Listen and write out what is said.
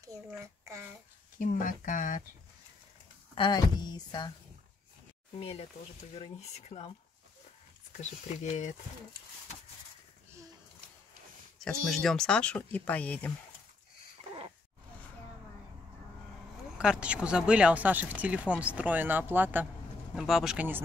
Кимакар. Алиса. Меля тоже повернись к нам. Скажи привет. Сейчас мы ждем Сашу и поедем. Карточку забыли, а у Саши в телефон встроена оплата. Бабушка не знает.